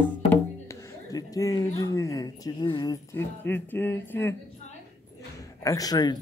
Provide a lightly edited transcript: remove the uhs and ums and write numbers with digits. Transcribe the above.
Actually,